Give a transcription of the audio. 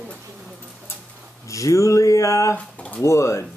Julia Wood.